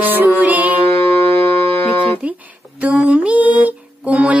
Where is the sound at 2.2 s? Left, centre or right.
Right.